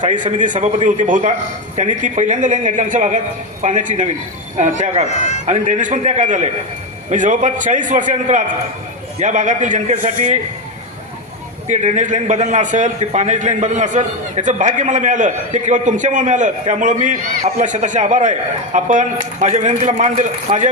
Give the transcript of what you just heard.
स्थायी समिती सभापती होते बहुता, त्यांनी ती पहिल्यांदा लाईन घातली आमच्या भागात पाण्याची नवीन त्या काळात आणि ड्रेनेज पण त्या काळात झाले. म्हणजे जवळपास 40 वर्षानंतर आज या भागातील जनतेसाठी ते ड्रेनेज लाईन बदलणं असेल, ते पाण्याची लाईन बदलणं असेल, त्याचं भाग्य मला मिळालं. ते केवळ तुमच्यामुळे मिळालं. त्यामुळं मी आपला शतशः आभार आहे. आपण माझ्या विनंतीला मान दिलं. माझ्या.